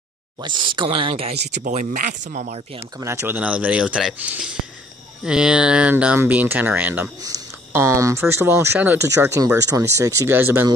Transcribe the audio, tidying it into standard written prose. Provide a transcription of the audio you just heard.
What's going on, guys? It's your boy Maximum RPM coming at you with another video today. And I'm being kind of random. First of all, shout out to Charking Burst 26. You guys have been